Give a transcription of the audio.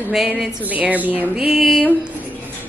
Made it to the Airbnb.